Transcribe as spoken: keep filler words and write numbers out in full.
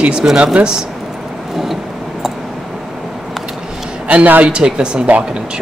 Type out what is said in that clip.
Teaspoon of this. And now you take this and lock it into